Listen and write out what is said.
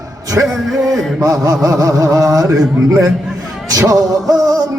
죄 많은 내.